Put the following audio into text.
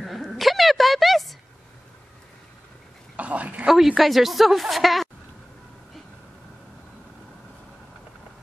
Come here, Bubba's. Oh, you guys are so fast.